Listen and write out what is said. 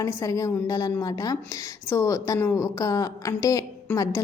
తప్పనిసరిగా ఉండాలన్నమాట. సో తను ఒక అంటే మధ్య.